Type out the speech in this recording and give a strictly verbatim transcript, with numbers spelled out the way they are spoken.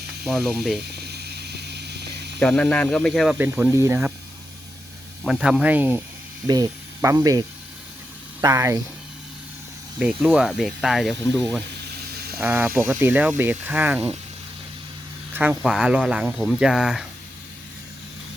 หม้อลมเบรก จอดนานๆก็ไม่ใช่ว่าเป็นผลดีนะครับ มันทำให้เบรกปั๊มเบรก ตาย เบรกรั่วเบรกตายเดี๋ยวผมดูกัน อ่าปกติแล้วเบรกข้าง ข้างขวาล้อหลังผมจะ